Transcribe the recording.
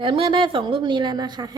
และเมื่อได้ 2 รูปนี้แล้วนะคะ